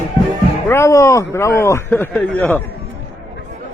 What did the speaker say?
Bravo, bravo. Ya.